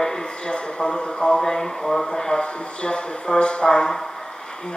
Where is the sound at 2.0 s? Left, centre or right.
Left.